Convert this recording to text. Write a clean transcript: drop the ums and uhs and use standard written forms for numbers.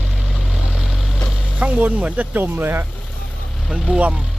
ข้างบนเหมือนจะจมเลยฮะ มันบวม